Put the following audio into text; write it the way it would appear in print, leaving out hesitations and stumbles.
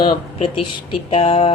ಪ್ರತಿಷ್ಠಿತ.